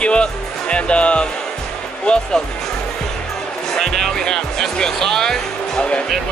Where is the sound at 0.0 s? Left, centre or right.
Centre.